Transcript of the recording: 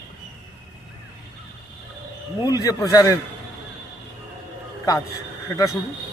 মূল যে প্রচারের কাজ সেটা শুরু।